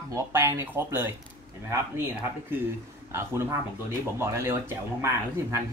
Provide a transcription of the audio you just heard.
หัวแปลงเนี่ยครบเลยเห็นไหมครับนี่นะครับนี่คือคุณภาพของตัวนี้ผมบอกได้เลยว่าแจ๋วมากๆและที่สำคัญ